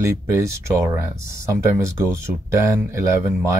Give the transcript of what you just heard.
Slippage tolerance. Sometimes it goes to 10, 11